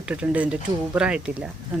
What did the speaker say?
ഇട്ടിട്ടുണ്ട്. ഇതിന്റെ ട്യൂബറായിട്ടില്ല.